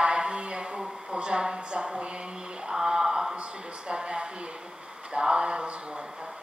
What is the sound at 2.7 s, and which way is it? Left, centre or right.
Mantra, centre.